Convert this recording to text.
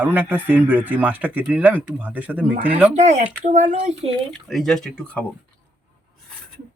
দারুণ একটা সেন্ট বেরোচ্ছে। এই মাছটা কেটে নিলাম, একটু ভাতের সাথে মেখে নিলাম। মাছটা এত ভালো হয়েছে। এই জাস্ট একটু খাবো।